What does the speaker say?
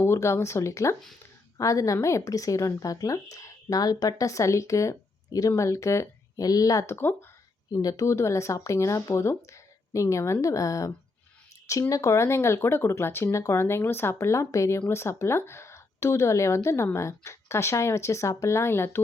ஊறுகாவும் சொல்லிக்கலாம். அது நம்ம எப்படி செய்கிறோன்னு பார்க்கலாம். நாள்பட்ட சளிக்கு, இருமலுக்கு எல்லாத்துக்கும் இந்த தூதுவளை சாப்பிட்டிங்கன்னா போதும். நீங்கள் வந்து சின்ன குழந்தைங்கள் கூட கொடுக்கலாம். சின்ன குழந்தைங்களும் சாப்பிட்லாம், பெரியவங்களும் சாப்பிட்லாம். தூதுவளையை வந்து நம்ம கஷாயம் வச்சு சாப்பிட்லாம், இல்லை.